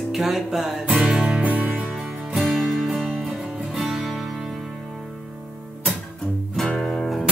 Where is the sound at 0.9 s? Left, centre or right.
Right.